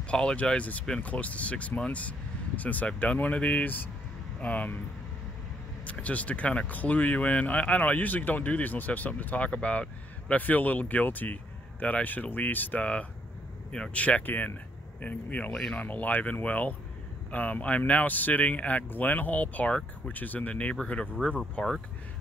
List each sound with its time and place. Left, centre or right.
0.1 s speech: centre
5.9 s speech: left